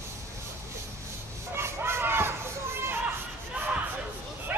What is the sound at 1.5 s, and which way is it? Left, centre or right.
Hubbub, right.